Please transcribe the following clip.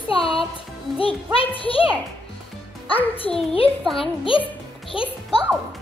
Said, dig right here until you find his bone.